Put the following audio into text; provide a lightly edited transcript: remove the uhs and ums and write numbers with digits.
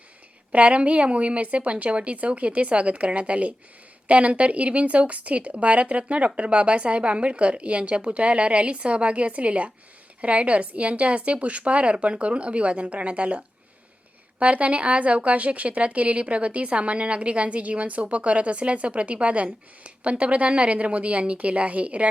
प्रारंभी या मोहिमेचे पंचवटी चौक येथे स्वागत करण्यात आले. त्यानंतर इर्विन चौक स्थित भारतरत्न डॉक्टर बाबासाहेब आंबेडकर यांच्या पुतळ्याला रॅलीत सहभागी असलेल्या रायडर्स यांच्या हस्ते पुष्पहार अर्पण करून अभिवादन करण्यात आलं. भारताने आज अवकाश क्षेत्रात केलेली प्रगती सामान्य नागरिकांचे जीवन सोपं करत असल्याचं प्रतिपादन पंतप्रधान नरेंद्र मोदी यांनी केलं आहे.